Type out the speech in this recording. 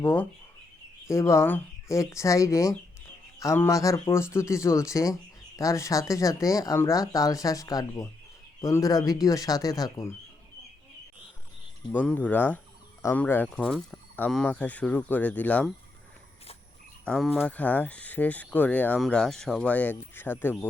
এবং এক সাইডে আম মাখার প্রস্তুতি চলছে, তার সাথে সাথে আমরা তালশাঁস কাটবো। বন্ধুরা, ভিডিওর সাথে থাকুন। বন্ধুরা, আমরা এখন আম মাখা শুরু করে দিলাম। আম মাখা শেষ করে আমরা সবাই একসাথে।